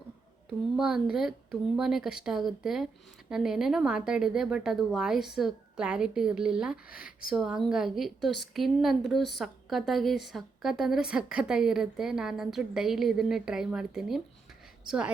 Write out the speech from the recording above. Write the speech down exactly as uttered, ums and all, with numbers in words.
ತುಂಬ ಅಂದರೆ ತುಂಬಾ ಕಷ್ಟ ಆಗುತ್ತೆ. ನಾನು ಏನೇನೋ ಮಾತಾಡಿದೆ, ಬಟ್ ಅದು ವಾಯ್ಸ್ ಕ್ಲಾರಿಟಿ ಇರಲಿಲ್ಲ. ಸೊ ಹಂಗಾಗಿ ತೊ ಸ್ಕಿನ್ ಅಂತೂ ಸಖತ್ತಾಗಿ, ಸಖತ್ ಅಂದರೆ ಸಖತ್ತಾಗಿರುತ್ತೆ. ನಾನಂತೂ ಡೈಲಿ ಇದನ್ನೇ ಟ್ರೈ ಮಾಡ್ತೀನಿ. ಸೊ.